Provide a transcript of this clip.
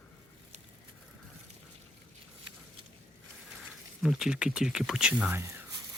Ну, тільки-тільки починає.